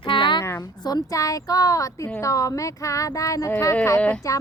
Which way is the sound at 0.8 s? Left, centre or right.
Left.